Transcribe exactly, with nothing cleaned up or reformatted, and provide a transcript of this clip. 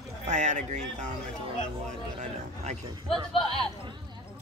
If I had a green thumb, I totally would, but I don't. I killed.